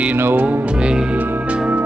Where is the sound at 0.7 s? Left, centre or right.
Right.